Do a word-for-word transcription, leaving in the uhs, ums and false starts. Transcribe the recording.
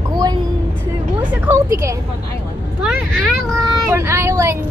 Going to, what's it called again? Burntisland. Burntisland. Burntisland.